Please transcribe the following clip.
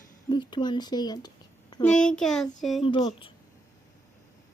Büyük ihtimalle şey gelecek. Neye gelecek? Rod.